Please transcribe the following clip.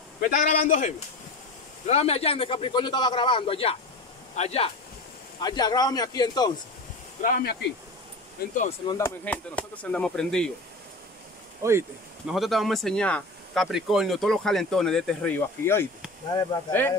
¿Me está grabando, Heavy? Grábame allá donde Capricornio estaba grabando, allá. Allá. Allá, grábame aquí entonces. Grábame aquí. Entonces, no andamos en gente, nosotros andamos prendidos. Oíste, nosotros te vamos a enseñar, Capricornio, todos los calentones de este río aquí, oíste. Dale para acá. ¿Eh?